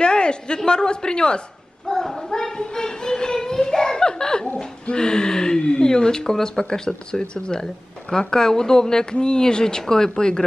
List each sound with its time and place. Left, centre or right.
0.0 s a sound: left
0.6 s speech: centre
1.9 s child singing: centre
4.9 s speech: left